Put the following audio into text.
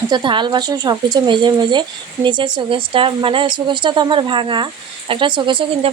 তো থাল বাসন সব কিছু মেজে মেজে নিচের শোকেসটা, মানে শোকেসটা তো আমার ভাঙা, একটা শোকেসও কিনতে।